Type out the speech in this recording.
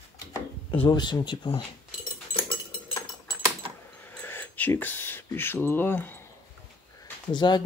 Зовсім, типу. Чікс, пішло. Заднє.